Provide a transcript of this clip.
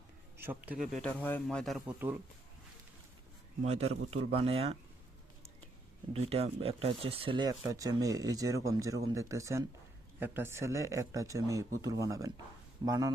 সব থেকে বেটার হয় ময়দার পুতুল। ময়দার পুতুল বানায়া দুইটা, একটা হচ্ছে ছেলে একটা হচ্ছে মেয়ে। এই যেরকম যেরকম দেখতেছেন, একটা ছেলে একটা হচ্ছে মেয়ে পুতুল বানাবেন। বানানো।